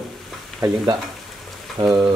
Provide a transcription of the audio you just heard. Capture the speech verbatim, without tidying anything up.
ហើយយើងដាក់អឺ។